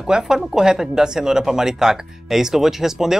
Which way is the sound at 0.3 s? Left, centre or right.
Centre.